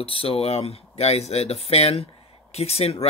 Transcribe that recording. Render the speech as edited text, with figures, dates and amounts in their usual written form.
So guys, the fan kicks in right.